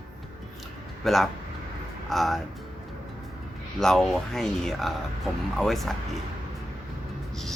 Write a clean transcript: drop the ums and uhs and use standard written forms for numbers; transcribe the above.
เวลา เราให้ผมเอาไว้ใส่